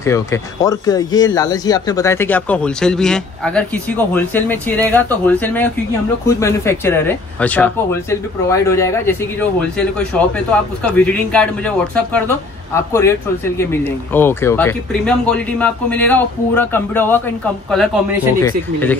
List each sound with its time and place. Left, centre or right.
0.0 s speech: centre
10.9 s speech: centre